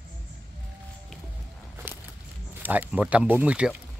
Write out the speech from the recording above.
Đấy, 140 triệu.